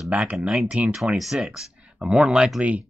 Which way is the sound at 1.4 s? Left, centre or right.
Centre.